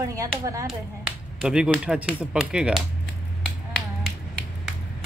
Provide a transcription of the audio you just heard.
बढ़िया तो बना रहे हैं। तभी गोईठा अच्छे से पकेगा। हाँ।